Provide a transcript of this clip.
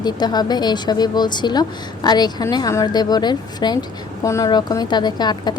দিতে হবে, এইসবই বলছিল। আর এখানে আমার দেবরের ফ্রেন্ড কোনো রকমই তাদেরকে আটকাতে।